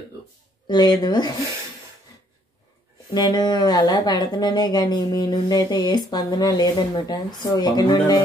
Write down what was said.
లేదు. నేను అలా పెడుతున్నానే కానీ మీ నుండి అయితే ఏ స్పందన లేదనమాట. సో ఇక నుండి.